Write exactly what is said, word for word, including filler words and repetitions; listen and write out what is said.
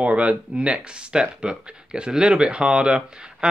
More of a next step book. Gets a little bit harder.